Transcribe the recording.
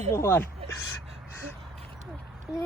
บ่ฮอด